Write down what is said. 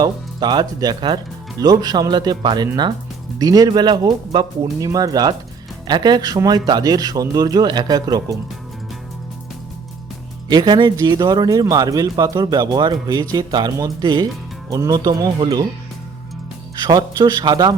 তাজ দেখার লোভ সামলাতে পারেন না। দিনের বেলা হোক বা পূর্ণিমার রাত, এক এক সময় তাজের সৌন্দর্য এক এক রকম। এখানে যে ধরনের মার্বেল পাথর ব্যবহার হয়েছে তার মধ্যে অন্যতম হল স্বচ্ছ সাদা।